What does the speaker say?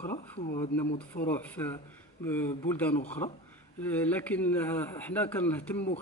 أخرى، وعندنا فروع في بلدان أخرى، لكن حنا كنهتموا.